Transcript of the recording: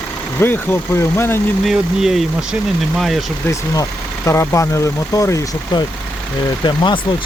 Вихлопи. У мене ні однієї машини немає, щоб десь воно тарабанили мотори і щоб те масло.